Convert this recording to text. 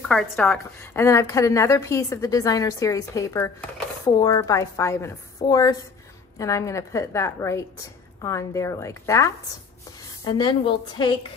Cardstock. And then I've cut another piece of the Designer Series paper, 4 by 5 1/4, and I'm gonna put that right on there like that. And then we'll take